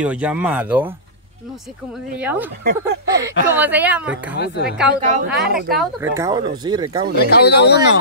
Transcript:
Llamado. No sé cómo se llama. ¿Cómo se llama? Recaudo. Recaudo. Ah, recaudo. Recaudo, sí, recaudo. Recaudo uno.